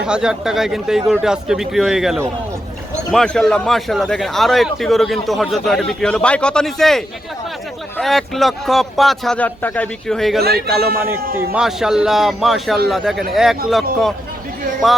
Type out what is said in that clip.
হাজার টাকায় কিন্তু এই গরুটি আজকে বিক্রি হয়ে গেল। মাশাল্লাহ মাশাল্লাহ। দেখেন আরো একটি গরু কিন্তু হযরত হাটে বিক্রি হলো। ভাই কত নিছে? 1,05,000 টাকায় বিক্রি হয়ে গেল এই কালো মানিকটি। মাশাল্লাহ মাশাল্লাহ। দেখেন 1 লক্ষ।